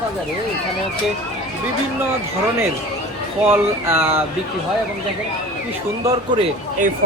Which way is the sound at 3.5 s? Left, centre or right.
Centre.